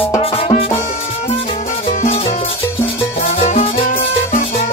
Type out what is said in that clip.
(no speech)